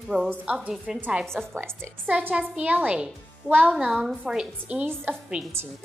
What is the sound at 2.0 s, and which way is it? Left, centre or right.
A woman's voice, right.